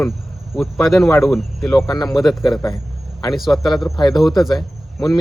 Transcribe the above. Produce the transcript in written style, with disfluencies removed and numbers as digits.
उत्पादन वाढवून ते लोकांना मदत करत आहे आणि स्वतःला तर फायदा होतच आहे. म्हणून.